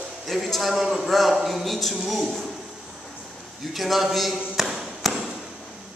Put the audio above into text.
Every time on the ground, you need to move. You cannot be.